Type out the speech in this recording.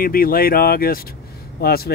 To be late August, Las